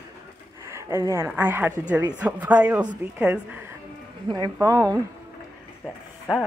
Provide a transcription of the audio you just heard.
And then I had to delete some files because my phone, that sucks.